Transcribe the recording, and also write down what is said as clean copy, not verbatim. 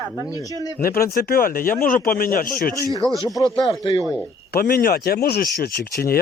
Там нічого не Не принципіально. Я можу поміняти Ми ж счетчик? Приїхали, щоб протерти його. Поміняти я можу счетчик чи ні?